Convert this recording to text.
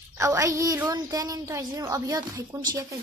أو اي لون تاني انتوا عايزينه، أبيض هيكون شياكه.